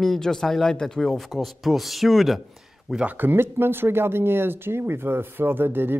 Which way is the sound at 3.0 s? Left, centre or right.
Right.